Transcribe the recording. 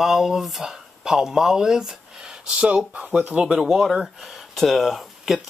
Palmolive soap with a little bit of water to get